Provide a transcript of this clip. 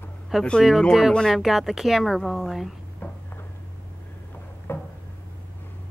Hopefully it'll do it when I've got the camera rolling.